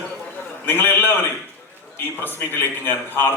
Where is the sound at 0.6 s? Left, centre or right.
Left.